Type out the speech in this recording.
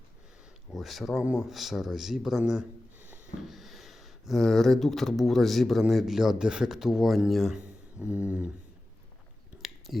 Ось рама, все розібране. Редуктор був розібраний для дефектування. І